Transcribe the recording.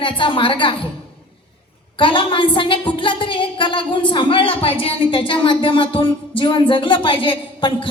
मार्ग आहे. कला माणसाने कुठला तरी एक कलागुण सांभाळला पाहिजे आणि त्याच्या माध्यमातून जीवन जगलं पाहिजे, पण.